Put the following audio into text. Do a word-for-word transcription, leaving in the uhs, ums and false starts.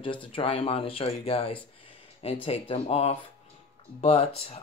Just to try them on and show you guys and take them off. But